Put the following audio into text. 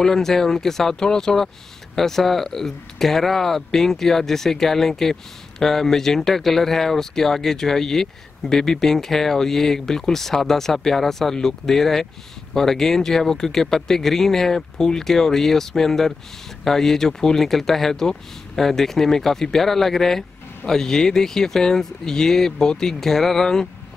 Pollens हैं उनके साथ थोड़ा थोड़ा ऐसा गहरा पिंक या जिसे कह लें कि मेजेंटा कलर है और उसके आगे जो है ये बेबी पिंक है और ये एक बिल्कुल सादा सा प्यारा सा लुक दे रहा है। और अगेन जो है वो क्योंकि पत्ते ग्रीन हैं फूल के और ये उसमें अंदर ये जो फूल निकलता है तो देखने में काफ़ी प्यारा लग रहा है। और ये देखिए फ्रेंड्स, ये बहुत ही गहरा रंग।